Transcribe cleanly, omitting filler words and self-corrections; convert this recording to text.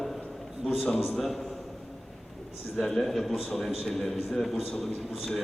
Bursa'mızda sizlerle ve Bursalı hemşehrilerimizle ve Bursa'ya.